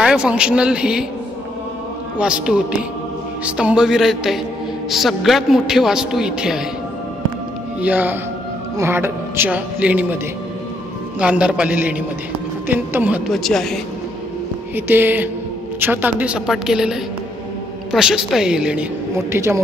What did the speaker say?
Functional ही वास्तू होती, स्तंभविरहित आहे. सगळ्यात मोठी वास्तू इथे आहे या महाडच्या लेणीमध्ये, गांधारपाले लेणीमध्ये अत्यंत महत्त्वाची आहे. इथे छत अगदी सपाट केलेलं आहे, प्रशस्त आहे ही लेणी, मोठीच्या मोठी.